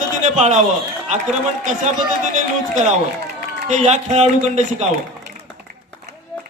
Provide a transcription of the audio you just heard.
पद्धतीने पाळावं, आक्रमण कशा पद्धतीने लूज करावं हे या खेळाडूकडनं शिकावं.